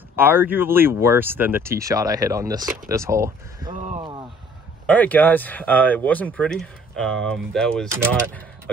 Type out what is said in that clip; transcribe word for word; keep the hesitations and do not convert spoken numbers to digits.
Arguably worse than the tee shot I hit on this, this hole. Oh. All right, guys, uh, it wasn't pretty. Um, that was not a